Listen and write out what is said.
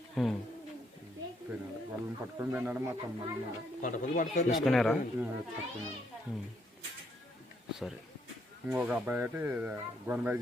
పోయినాడు. వాళ్ళని పట్టుకొని పోయినాడు మా తమ్ముళ్ళు కూడా. తీసుకున్నారా? పట్టుకున్నాడు. సరే. ఇంకొక అబ్బాయి అయితే గొనబాయి.